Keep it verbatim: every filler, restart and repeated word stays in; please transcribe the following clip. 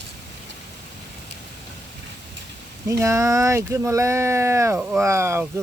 นี่ไงขึ้นมาแล้ว ว้าวขึ้น